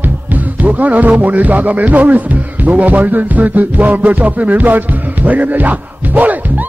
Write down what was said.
Work on no money, cause me no risk. No one in city, one pressure for me ranch. Bring him there, pull it.